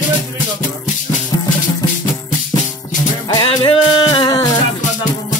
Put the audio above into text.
Aya mema.